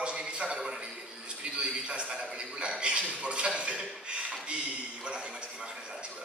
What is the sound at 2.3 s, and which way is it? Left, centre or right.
A man's voice, right.